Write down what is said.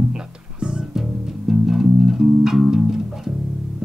なっております。